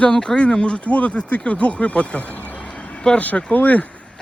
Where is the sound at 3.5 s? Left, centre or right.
Left.